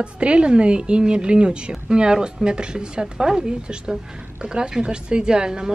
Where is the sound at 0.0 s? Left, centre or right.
Right.